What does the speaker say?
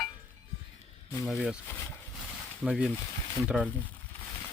На навіску. На винт центральний.